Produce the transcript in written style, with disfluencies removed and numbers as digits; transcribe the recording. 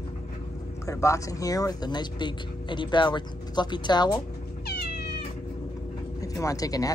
Put a box in here with a nice big Eddie Bauer fluffy towel. If you want to take a nap.